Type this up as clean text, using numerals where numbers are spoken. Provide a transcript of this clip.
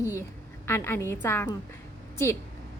อันอนิจจัง จิต